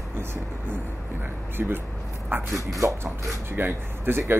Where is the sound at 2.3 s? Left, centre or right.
Right.